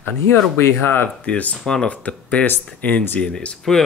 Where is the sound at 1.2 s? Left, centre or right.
Left.